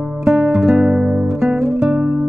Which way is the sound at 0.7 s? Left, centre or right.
Centre.